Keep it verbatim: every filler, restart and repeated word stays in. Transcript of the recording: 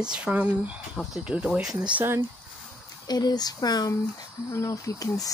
It's from, I'll have to do it away from the sun. It is from, I don't know if you can